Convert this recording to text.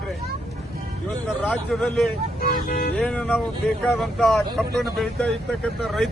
ಇವತ್ತು ರಾಜ್ಯದಲ್ಲಿ ಏನು ನಾವು ಬೇಕಾದಂತ ಕಬ್ಬನ್ನು ಬೆಳೀತಾ ಇರ್ತಕ್ಕಂಥ ರೈತ.